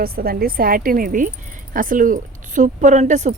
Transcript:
వస్తుందండి. సాటిన్ ఇది. అసలు సూపర్ అంటే సూపర్.